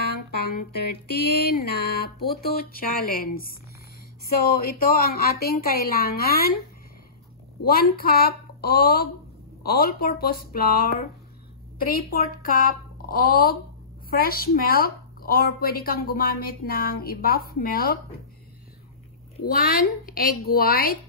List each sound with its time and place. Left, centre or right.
1.1 s speech: left
4.6 s speech: left
7.6 s speech: left
19.4 s speech: left